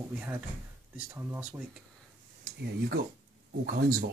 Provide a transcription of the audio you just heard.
What we had this time last week. Yeah, you've got all kinds of